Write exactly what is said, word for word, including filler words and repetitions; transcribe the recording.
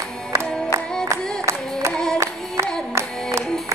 必ず裏切らない。